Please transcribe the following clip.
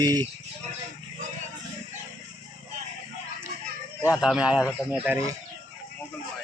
કયા ધામે આવ્યા છો તમે અત્યારે?